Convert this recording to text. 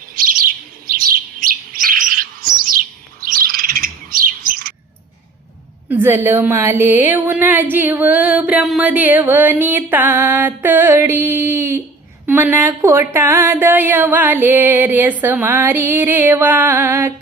जलमाले उना जीव ब्रह्मदेवनी तातडी, मना खोटा दयवाले रेस मारी रेवा.